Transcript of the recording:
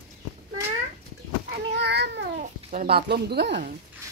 মা, আমি খামো। তোর বাতলম দুগা।